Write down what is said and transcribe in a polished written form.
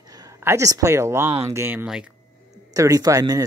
I just played a long game, like 35 minutes.